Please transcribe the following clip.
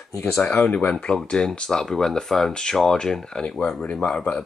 You can say only when plugged in, so that'll be when the phone's charging and it won't really matter about the